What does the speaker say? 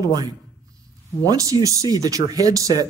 Wayne. Once you see that your headset